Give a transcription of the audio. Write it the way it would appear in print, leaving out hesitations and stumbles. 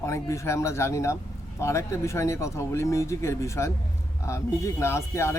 অনেক বিষয় আমরা জানি না। তো আরেকটা বিষয় নিয়ে কথা বলি, মিউজিকের বিষয়। মিউজিক না, আজকে।